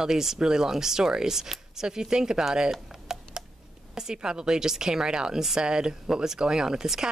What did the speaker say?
These really long stories. So if you think about it, Jesse probably just came right out and said what was going on with his cat.